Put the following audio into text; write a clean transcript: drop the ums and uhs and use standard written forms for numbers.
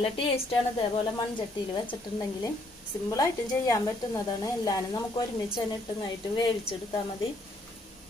നല്ല ടേസ്റ്റാണ്. ഇതേപോലെ മൺചട്ടിയിൽ വെച്ചിട്ടുണ്ടെങ്കിൽ സിമ്പിളായിട്ടും ചെയ്യാൻ പറ്റുന്നതാണ്. എല്ലാവരും നമുക്ക് ഒരുമിച്ച് തന്നെ ഇട്ടുന്നായിട്ട് വേവിച്ചെടുത്താൽ മതി.